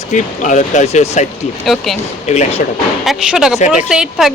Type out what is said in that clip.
Clip আর একটা হচ্ছে side clip. ওকে। এগুলো 100 টাকা। 100 টাকা পুরো সেট থাকবে।